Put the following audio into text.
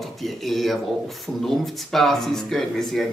Die Ehe, die auf Vernunftsbasis gehen, wie sie.